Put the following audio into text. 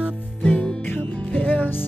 Nothing compares.